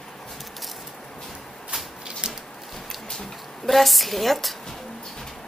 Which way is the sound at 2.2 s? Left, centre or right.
Right.